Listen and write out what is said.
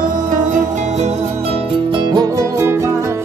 Oh.